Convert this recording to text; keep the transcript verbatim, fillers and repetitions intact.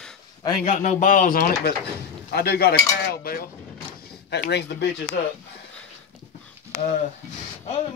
I ain't got no balls on it, but I do got a cowbell. That rings the bitches up. Uh, other than